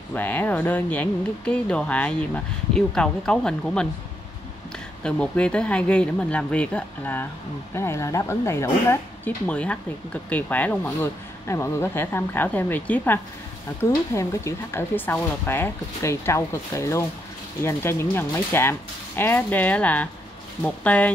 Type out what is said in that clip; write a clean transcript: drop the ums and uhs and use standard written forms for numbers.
Vẽ rồi đơn giản những cái đồ họa gì mà yêu cầu cái cấu hình của mình từ 1 GB tới 2 GB để mình làm việc á, là cái này là đáp ứng đầy đủ hết. Chip 10H thì cực kỳ khỏe luôn mọi người. Này mọi người có thể tham khảo thêm về chip ha. Cứ thêm cái chữ H ở phía sau là khỏe cực kỳ, trâu cực kỳ luôn, dành cho những dòng máy chạm. SSD là 1T.